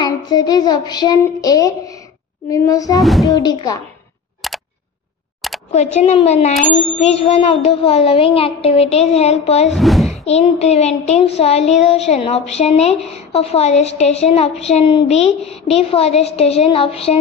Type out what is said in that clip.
Answer is option A, Mimosa pudica. Question number 9. Which one of the following activities help us in preventing soil erosion? Option A, afforestation. Option B, deforestation. Option